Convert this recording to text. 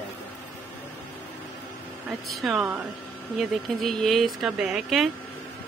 अच्छा, ये देखें जी, ये इसका बैक है।